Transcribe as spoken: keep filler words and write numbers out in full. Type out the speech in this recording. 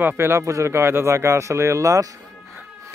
Bax belə bu cür qaydada qarşılayırlar.